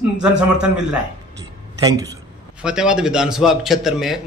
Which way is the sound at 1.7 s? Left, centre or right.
Centre.